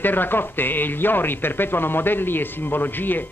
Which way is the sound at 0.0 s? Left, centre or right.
Left.